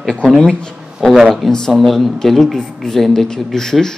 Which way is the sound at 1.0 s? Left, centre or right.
Centre.